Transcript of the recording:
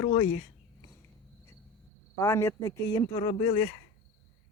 Герої. Пам'ятники їм поробили.